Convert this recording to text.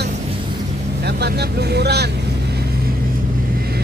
Dapatnya blumuran.